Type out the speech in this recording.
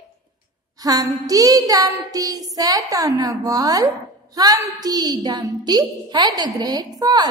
Humpty Dumpty sat on a wall. Humpty Dumpty had a great fall.